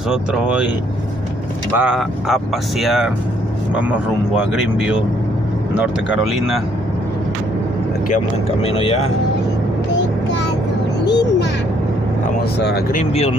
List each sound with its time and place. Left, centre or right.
0.1 s speech: centre
1.8 s speech: centre
4.5 s speech: centre
8.6 s speech: left
11.1 s a sound: left
12.5 s speech: left
13.0 s speech: left